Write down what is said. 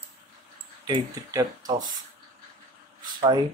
Take the depth of 5.